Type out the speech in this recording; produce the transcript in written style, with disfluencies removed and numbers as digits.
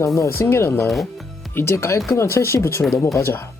낫나요? 쓴 게 낫나요? 이제 깔끔한 첼시 부츠로 넘어가자.